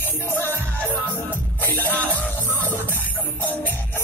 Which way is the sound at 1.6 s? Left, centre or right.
Left.